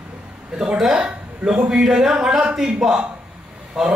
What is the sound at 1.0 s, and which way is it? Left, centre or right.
Speech, right.